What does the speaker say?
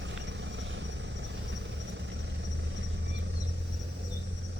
(no speech)